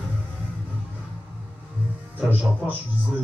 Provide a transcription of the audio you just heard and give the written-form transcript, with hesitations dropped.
Putain, j'en parle, je suis 19.